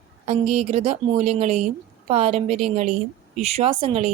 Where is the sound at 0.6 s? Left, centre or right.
Right.